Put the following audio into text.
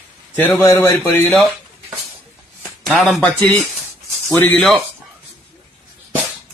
ചെറുപയർ പരിപ്പ് 1 കിലോ, നാടൻ പച്ചരി 1 കിലോ.